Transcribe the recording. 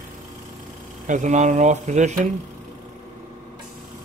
Has an on and off position.